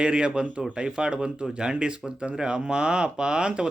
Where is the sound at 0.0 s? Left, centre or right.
Right.